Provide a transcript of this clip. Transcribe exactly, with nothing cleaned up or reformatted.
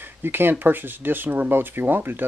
You can purchase additional remotes if you want, but it does.